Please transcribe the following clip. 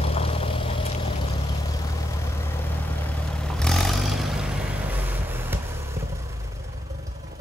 (no speech)